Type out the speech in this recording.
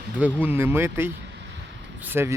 Двигун не митий, все.